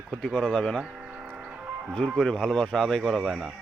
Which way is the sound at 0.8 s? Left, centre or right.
Centre.